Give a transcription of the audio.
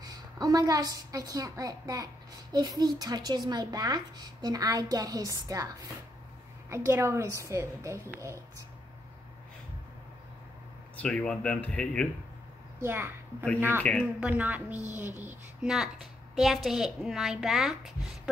Oh my gosh, I can't let that. If he touches my back, then I get his stuff. I get all his food that he ate. So you want them to hit you? Yeah, but you can't. But not me hitting. Not, they have to hit my back.